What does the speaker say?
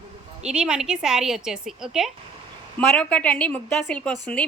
ఇది మనకి శారీ వచ్చేసి. ఓకే, మరొకటి అండి ముగ్ధా సిల్క్ వస్తుంది.